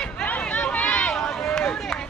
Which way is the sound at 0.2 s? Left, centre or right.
Left.